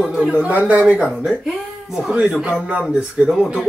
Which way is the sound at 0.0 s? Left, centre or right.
Centre.